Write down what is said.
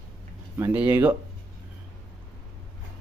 Mandi ya, Go.